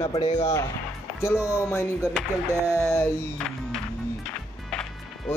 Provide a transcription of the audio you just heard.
पड़ेगा। चलो माइनिंग करने चलते हैं।